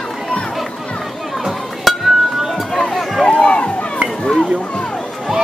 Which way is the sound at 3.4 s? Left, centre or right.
Left.